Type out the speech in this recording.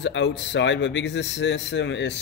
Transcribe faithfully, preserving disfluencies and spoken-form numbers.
Outside, but because the system is